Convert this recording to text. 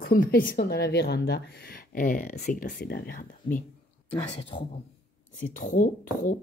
Comme ils sont dans la véranda, c'est glacé dans la véranda. Mais ah, c'est trop bon. C'est trop, trop.